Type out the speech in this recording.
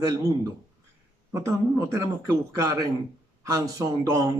Del mundo. No tenemos que buscar en Han Son Dong.